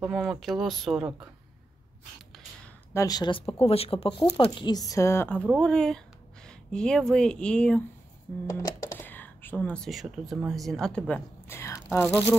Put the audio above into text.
По-моему, кило 40. Дальше распаковочка покупок из Авроры, Евы и... Что у нас еще тут за магазин? АТБ. В Авроре.